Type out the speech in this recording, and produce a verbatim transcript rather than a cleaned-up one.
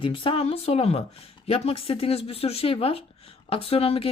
Sağa mı sola mı? Yapmak istediğiniz bir sürü şey var. Aksiyona mı